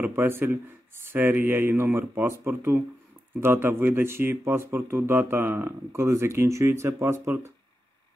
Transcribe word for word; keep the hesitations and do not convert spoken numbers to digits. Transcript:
PESEL, серія і номер паспорту, дата видачі паспорту, дата, коли закінчується паспорт.